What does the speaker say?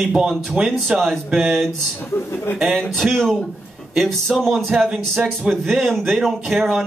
On twin-size beds, and two, if someone's having sex with them, they don't care how.